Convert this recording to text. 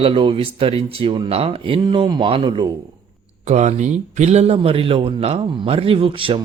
విస్తరించి ఉన్న ఎన్నో మానులు. కానీ పిల్లల మర్రిలో ఉన్న మర్రి వృక్షం.